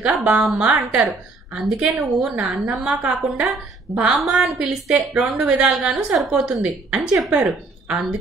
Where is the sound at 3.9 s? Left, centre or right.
Right.